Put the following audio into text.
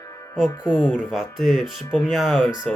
O kurwa, ty, przypomniałem sobie.